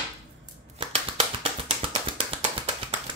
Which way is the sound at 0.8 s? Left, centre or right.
Right.